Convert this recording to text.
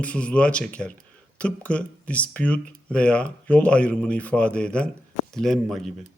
Olumsuzluğa çeker. Tıpkı dispute veya yol ayrımını ifade eden dilemma gibi.